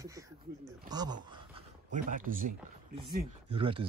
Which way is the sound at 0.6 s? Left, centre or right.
Centre.